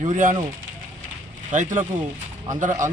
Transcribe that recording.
యూరియాను రైతులకు.